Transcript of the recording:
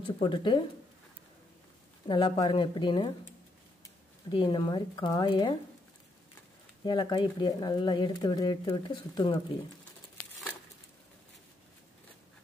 போட்டுட்டு நல்லா பாருங்கள் எப்படின்னு. இப்படி இந்த மாதிரி காயை ஏலக்காய் இப்படி நல்லா எடுத்து விட்டு எடுத்து விட்டு சுற்றுங்க. அப்படியே.